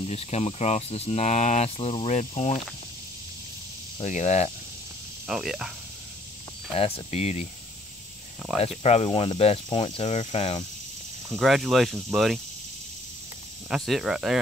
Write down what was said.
Just come across this nice little red point. Look at that. Oh yeah. That's a beauty. I like it. That's probably one of the best points I've ever found. Congratulations, buddy. That's it right there.